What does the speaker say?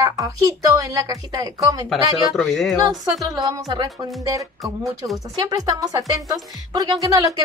Abajito en la cajita de comentarios. Para hacer otro video. Nosotros lo vamos a responder con mucho gusto. Siempre estamos atentos porque aunque no lo